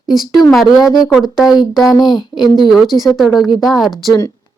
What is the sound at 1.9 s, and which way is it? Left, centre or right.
Speech, left.